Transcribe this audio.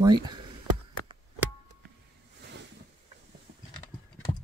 Light.